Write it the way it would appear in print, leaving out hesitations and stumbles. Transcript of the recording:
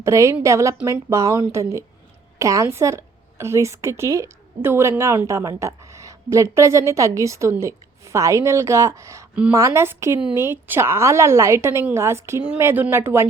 Brain development బాగుంటుంది. Cancer రిస్క్కి దూరంగా ఉంటామంట. Blood ప్రెషర్ని తగ్గిస్తుంది. ఫైనల్గా మన స్కిన్ని చాలా లైటనింగ్గా, స్కిన్ మీద ఉన్నటువంటి.